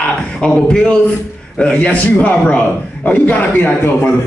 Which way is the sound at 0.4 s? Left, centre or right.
Centre.